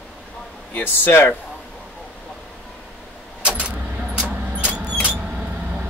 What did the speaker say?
Yes, sir.